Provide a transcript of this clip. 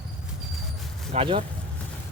গাজর।